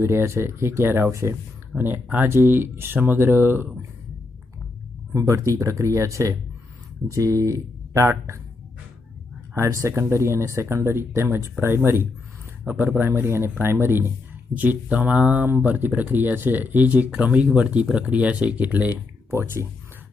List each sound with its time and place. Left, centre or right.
0.0 s speech: right
1.7 s speech: right
5.1 s speech: right
9.6 s speech: right
14.5 s speech: right
19.3 s speech: right